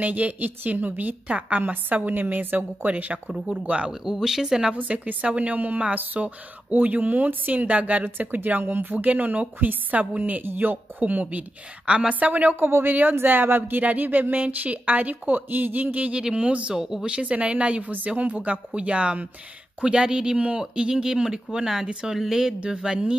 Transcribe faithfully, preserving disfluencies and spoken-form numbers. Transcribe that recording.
Ikintu bita amasabune meza yo gukoresha ku ruhu rwawe. Ubushize navuze ku isabune yo mu maso, uyu munsi ndagarutse kugira ngo mvuge noneho ku isabune yo ku mubiri. Amasabune yo ku mubiri yo nzayababwira ari be menshi, ariko iyi ngiyi iri muzo. Ubushize nari nayivuzeho mvuga ku ya ku yari irimo. Iyi ngiyi muri kubona yanditseho lait de vanille.